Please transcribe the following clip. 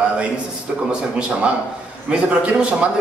Y no sé si usted conoce algún chamán. Me dice, pero quiere un chamán de